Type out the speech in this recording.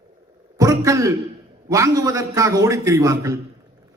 பொருட்கள் வாங்குவதற்காக ஓடித் திரிவார்கள்.